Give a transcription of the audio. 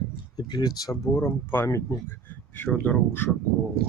И перед собором памятник Федору Ушакову.